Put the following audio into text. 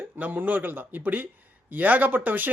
நம் முன்னோர்கள் தான். இப்படி ஏகப்பட்ட விஷயம்.